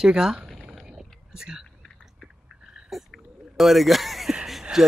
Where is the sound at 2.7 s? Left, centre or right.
Centre.